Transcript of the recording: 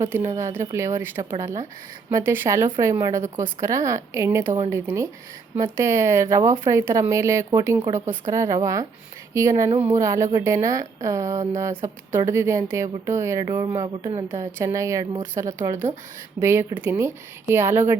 ತಿನ್ನೋದಾದರೆ flavour ಇಷ್ಟಪಡಲ್ಲ. ಮತ್ತು shallow fry ಮಾಡೋದಕ್ಕೋಸ್ಕರ ಎಣ್ಣೆ ತೊಗೊಂಡಿದ್ದೀನಿ. ಮತ್ತು ರವೆ ಫ್ರೈ ಥರ ಮೇಲೆ ಕೋಟಿಂಗ್ ಕೊಡೋಕ್ಕೋಸ್ಕರ ರವೆ. ಈಗ ನಾನು 3 ಆಲೂಗಡ್ಡೆನ ಒಂದು ಸ್ವಲ್ಪ ದೊಡ್ಡದಿದೆ ಅಂತ ಹೇಳ್ಬಿಟ್ಟು 2 ಹೋಳು ಮಾಡಿಬಿಟ್ಟು ನಂತರ ಚೆನ್ನಾಗಿ 2-3 ಸಲ ತೊಳೆದು ಬೇಯೋಕ್ಕಿಡ್ತೀನಿ. ಈ ಆಲೂಗಡ್ಡೆ.